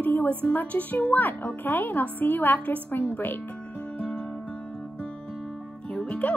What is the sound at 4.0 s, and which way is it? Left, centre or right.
Music, centre.